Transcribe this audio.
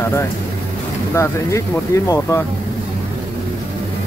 Ở đây chúng ta sẽ nhích một ít một thôi.